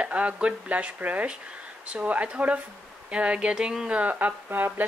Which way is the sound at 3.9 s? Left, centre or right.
Right.